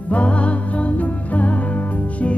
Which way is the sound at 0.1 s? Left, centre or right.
Left.